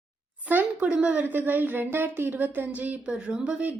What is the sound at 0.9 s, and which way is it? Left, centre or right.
A woman's voice, right.